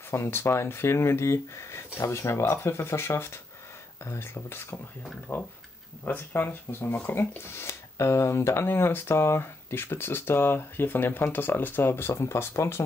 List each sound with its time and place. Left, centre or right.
0.1 s speech: left